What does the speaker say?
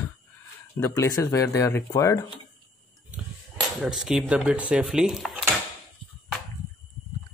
The places where they are required. Let's keep the bit safely.